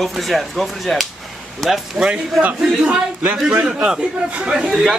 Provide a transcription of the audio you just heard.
Go for the jabs. Go for the jabs. Left, right, up. Left, right, up. You got